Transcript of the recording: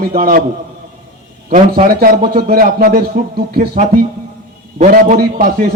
আমি দাঁড়াবো, কারণ 4.5 বছর ধরে আপনাদের সুখ দুঃখের সাথী বরাবরই পাশে এসে।